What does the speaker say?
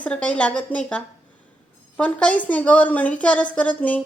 दुसरं काही लागत नाही का? पण काहीच नाही, गव्हर्मेंट विचारच करत नाही.